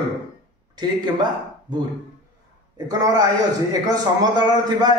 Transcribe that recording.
ଠିକ କିମ୍ବା ଭୁଲ। 1 ନମ୍ବର I ଅଛି, ଏକ ସମତଳରେ ଥିବା।